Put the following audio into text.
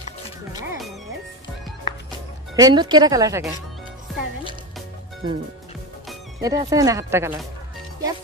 Yes. ৰেইনব'ত কেইটা colour থাকে? 7. ইয়াতে আছে নে নাই সাতটা কালাৰ? Yep.